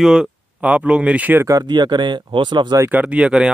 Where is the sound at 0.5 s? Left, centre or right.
Right.